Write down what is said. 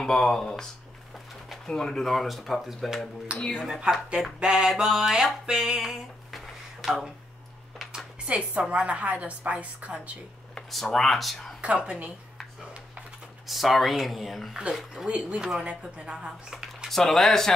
Balls. Who want to do the honors to pop this bad boy? You. Let me pop that bad boy up in. Oh. It says Serrano Haida Spice Country. Sriracha. Company. Sarinian. Look, we growing that pepper in our house. So the last channel.